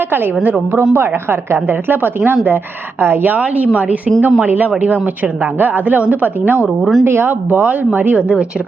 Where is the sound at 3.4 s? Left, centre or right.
Right.